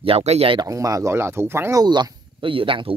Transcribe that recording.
Vào cái giai đoạn mà gọi là thụ phấn đó quý con, nó vừa đang thụ.